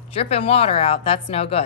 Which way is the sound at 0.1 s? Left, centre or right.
Centre.